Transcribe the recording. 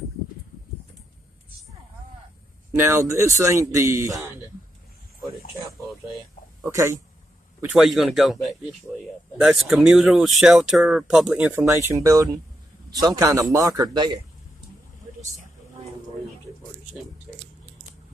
Now, this ain't the... Find where the chapel's at. Okay. Which way you going to go? Back this way, I think. That's communal shelter, public information building. Some kind of marker there. We're just circling around to where the cemetery is.